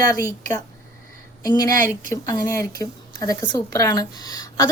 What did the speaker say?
അറിയിക്കുക, എങ്ങനെ ആയിരിക്കും അങ്ങനെ ആയിരിക്കും, അതൊക്കെ സൂപ്പറാണ്. അത്.